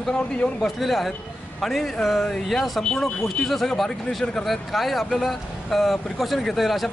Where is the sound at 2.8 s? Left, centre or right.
Centre.